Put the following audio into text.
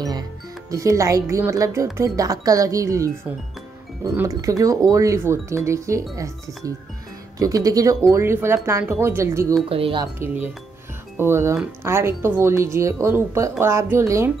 हैं। देखिए light green मतलब जो थोड़ी डार्क कलर की लीफ हो, मतलब क्योंकि वो ओल्ड लीफ होती है। देखिए ऐसी सी, क्योंकि देखिए जो ओल्ड लीफ वाला प्लांट होगा वो जल्दी ग्रो करेगा आपके लिए। और आप एक तो वो लीजिए, और ऊपर और आप जो लें।